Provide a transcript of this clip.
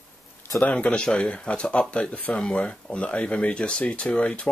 Today I'm going to show you how to update the firmware on the AVerMedia C281.